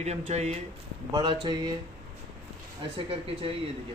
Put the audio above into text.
Medium चाहिए, बड़ा चाहिए, ऐसे करके चाहिए। ये देखिए।